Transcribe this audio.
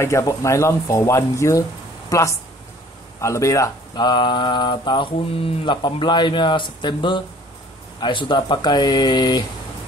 Gearbox nylon for one year plus, lebih lah. Tahun 18 punya September I sudah pakai.